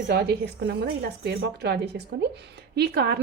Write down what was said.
Draw చేసేసుకున్నాం కదా, ఇలా square box draw చేసేసుకొని ఈ కార్నర్.